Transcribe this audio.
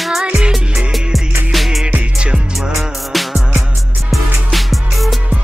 లేది వేడి చెమ్మా.